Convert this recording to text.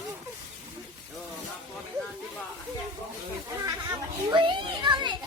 Yo, ngapo nek nanti, Pak?